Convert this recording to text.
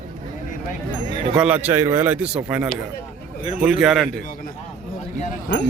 1,20,000 అయితే ఇస్తావు ఫైనల్గా, ఫుల్ గ్యారంటీ.